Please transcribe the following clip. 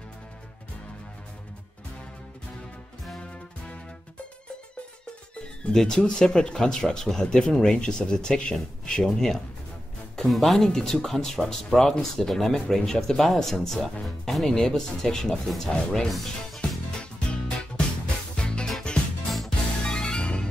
The two separate constructs will have different ranges of detection, shown here. Combining the two constructs broadens the dynamic range of the biosensor and enables detection of the entire range.